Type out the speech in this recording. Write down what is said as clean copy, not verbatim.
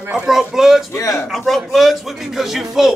I brought Bloods with me. I brought Bloods with me because you folk.